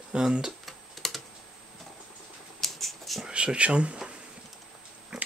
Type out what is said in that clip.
And switch on.